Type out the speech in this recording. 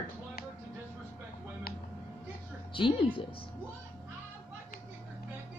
Clever to disrespect women. Disrespect? Jesus. What? I wasn't disrespecting.